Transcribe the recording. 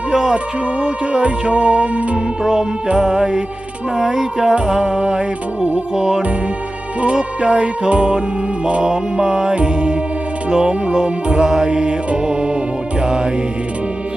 ยอดชูเชยชมตรมใจ ไหนจะอายผู้คน ทุกใจทนมองไม่ หลงลมไกลโอใจ